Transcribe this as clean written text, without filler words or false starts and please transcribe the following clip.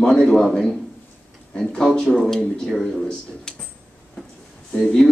Money-loving and culturally materialistic. They view